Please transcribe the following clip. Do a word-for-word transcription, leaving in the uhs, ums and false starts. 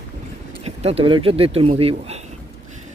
Tanto ve l'ho già detto il motivo.